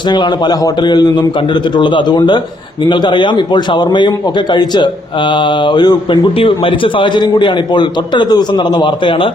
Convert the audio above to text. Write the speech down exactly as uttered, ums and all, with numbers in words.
പ്രശ്നങ്ങളാണ് പല ഹോട്ടലുകളിൽ നിന്നും കണ്ടെടുത്തിട്ടുള്ളത്. അതുകൊണ്ട് നിങ്ങൾക്കറിയാം, ഇപ്പോൾ ഷവർമയും ഒക്കെ കഴിച്ച് ആ, ഒരു പെൺകുട്ടി മരിച്ച സാഹചര്യം കൂടിയാണ് ഇപ്പോൾ തൊട്ടടുത്ത ദിവസം നടന്ന വാർത്തയാണ്.